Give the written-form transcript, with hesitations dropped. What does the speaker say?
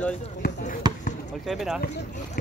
All 7 ah.